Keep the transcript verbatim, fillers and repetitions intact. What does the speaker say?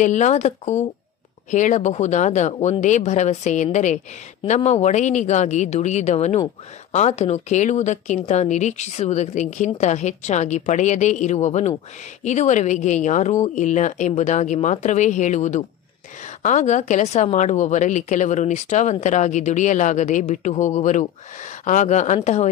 ಇದೆಲ್ಲದಕ್ಕೂ ಹೇಳಬಹುದಾದ ಒಂದೇ ಭರವಸೆ ಎಂದರೆ, ನಮ್ಮ ಒಡೆಯನಿಗಾಗಿ ದುಡಿಯುವವನು ಆತನು ಕೇಳುವುದಕ್ಕಿಂತ ನಿರೀಕ್ಷಿಸುವುದಕ್ಕಿಂತ ಹೆಚ್ಚಾಗಿ ಪಡೆಯದೇ ಇರುವವನು ಇದುವರೆಗೆ ಯಾರೂ ಇಲ್ಲ ಎಂಬುದಾಗಿ ಮಾತ್ರವೇ ಹೇಳುವುದು. ಆಗ ಕೆಲಸ ಮಾಡುವವರಲ್ಲಿ ಕೆಲವರು ನಿಷ್ಠಾವಂತರಾಗಿ ದುಡಿಯಲಾಗದೆ ಬಿಟ್ಟು ಹೋಗುವರು. ಆಗ ಅಂತಹ.